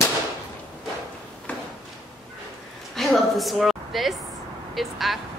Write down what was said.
I love this world. This is Act